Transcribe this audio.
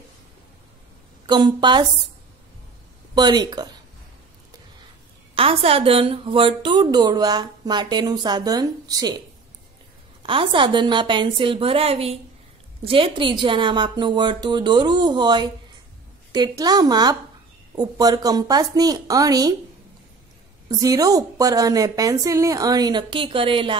Compass પરિકર. આ સાધન વર્તુળ દોરવા માટેનું સાધન છે. આ સાધનમાં પેન્સિલ ભરાવી જે ત્રિજ્યાના માપનું વર્તુળ દોરવું હોય તેટલા માપ ઉપર કંપાસની અણી 0 ઉપર અને પેન્સિલની અણી નક્કી કરેલા.